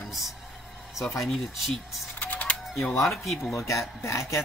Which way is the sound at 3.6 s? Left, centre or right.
Left.